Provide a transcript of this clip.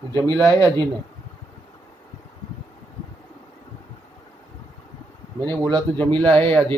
तू जमीला है या जिन है? मैंने बोला तू जमीला है या जिन?